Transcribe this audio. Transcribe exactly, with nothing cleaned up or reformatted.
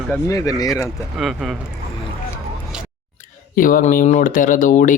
ಕಮ್ಮಿ ಇದೆ ನೀರಂತ. ಹ್ಞೂ ಹ್ಞೂ ಇವಾಗ ನೀವು ನೋಡ್ತಾ ಇರೋದು ಹೂಡಿ.